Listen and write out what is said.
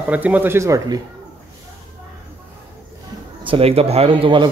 प्रतिमा तशीच वाटली. चला, एकदा बाहेरून तुम्हाला.